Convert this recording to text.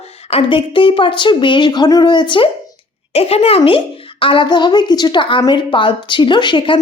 আর দেখতেই পারছো বেশ ঘন রয়েছে। এখানে আমি আলাদাভাবে কিছুটা আমের পাল্প ছিল সেখান।